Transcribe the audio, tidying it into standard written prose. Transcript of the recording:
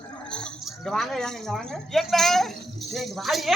இங்க வாங்க, ஏங்க இங்க வாங்க. என்ன? ஏய், இங்க வாடி.